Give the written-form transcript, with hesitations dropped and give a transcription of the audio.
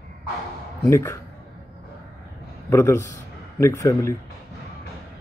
Nick brothers, Nick family.